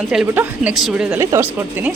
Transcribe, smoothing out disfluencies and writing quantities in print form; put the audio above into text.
ಅಂತ ಹೇಳ್ಬಿಟ್ಟು ನೆಕ್ಸ್ಟ್ ವಿಡಿಯೋದಲ್ಲಿ ತೋರಿಸ್ಕೊಡ್ತೀನಿ.